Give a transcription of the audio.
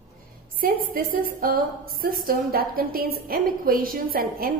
Since this is a system that contains m equations and n